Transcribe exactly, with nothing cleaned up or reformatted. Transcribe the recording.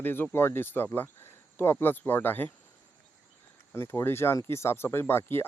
जो प्लॉट दिसतो आपला, तो आपलाच प्लॉट आहे आणि थोडीशी आणखी साफसफाई बाकी.